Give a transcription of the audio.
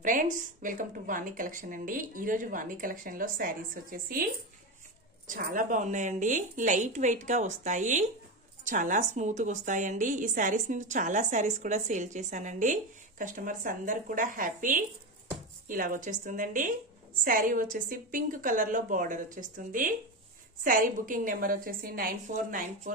Friends, welcome to Vani collection అండి. ఈరోజు వాణి కలెక్షన్లో శారీస్ వచ్చేసి చాలా బాగున్నాయండి. లైట్ వెయిట్గా వస్తాయి, చాలా స్మూత్గా వస్తాయండి. ఈ శారీస్ నేను చాలా శారీస్ కూడా సేల్ చేశానండి. కస్టమర్స్ అందరు కూడా హ్యాపీ. ఇలా వచ్చేస్తుందండి. శారీ వచ్చేసి పింక్ కలర్లో బార్డర్ వచ్చేస్తుంది. శారీ బుకింగ్ నెంబర్ వచ్చేసి 9494.